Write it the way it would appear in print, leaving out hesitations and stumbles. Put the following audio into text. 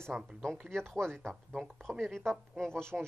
Simple. Donc il y a trois étapes. Donc première étape, on va changer.